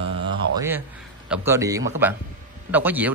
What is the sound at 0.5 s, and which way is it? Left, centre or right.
Speech, centre.